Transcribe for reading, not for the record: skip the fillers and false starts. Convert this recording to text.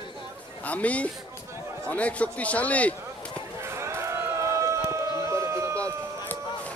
আমি অনেক শক্তিশালী।